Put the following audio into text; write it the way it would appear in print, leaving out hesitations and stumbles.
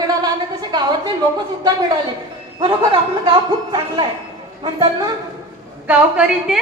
मिळाला आणि तसे गावातले लोक सुद्धा मिळाले. बरोबर, आपलं गाव खूप चांगलं आहे. म्हणतात ना, गावकरी ते.